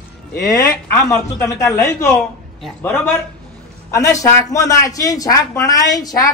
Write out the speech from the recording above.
એ આ મરચું તમે તાર લઈ દો, બરોબર? અને શાકમાં નાખીને શાક બનાવીને શાક.